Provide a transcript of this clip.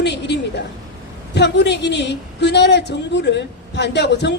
1입니다. 3분의 1이 그 나라 정부를 반대하고 정부.